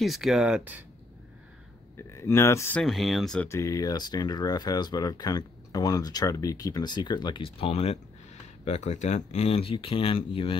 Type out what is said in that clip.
He's got, no, it's the same hands that the standard Raph has, but I wanted to try to be keeping a secret, like he's palming it back like that. And you can even